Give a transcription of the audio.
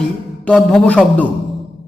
তদ্ভব শব্দ।